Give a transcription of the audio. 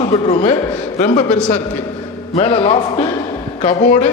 Bedroom ரொம்ப பெருசாக இருக்குது. மேலே லாஃப்ட்டு, கபோர்டு.